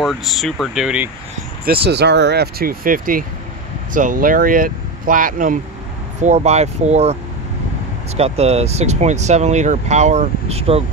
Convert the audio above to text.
Ford Super Duty. This is our F-250. It's a Lariat Platinum 4x4. It's got the 6.7 liter power stroke.